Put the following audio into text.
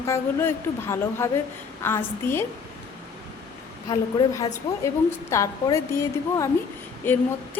লঙ্কাগুলো একটু ভালোভাবে আঁচ দিয়ে ভালো করে ভাজবো এবং তারপরে দিয়ে দিব আমি এর মধ্যে।